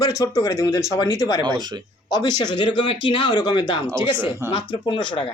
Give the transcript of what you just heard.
ছোট্ট করে দিব যেন সবাই নিতে পারে ভাই। অবশ্যই। অবিশ্বাস্য, যেরকমের কিনা ওইরকমের দাম, ঠিক আছে? মাত্র 1500 টাকা।